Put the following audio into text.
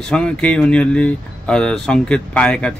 सँग केही उनीहरूले सङ्केत पाएका।